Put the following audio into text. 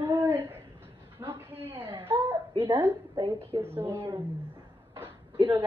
Look. No care. You done? Thank you so much. You know.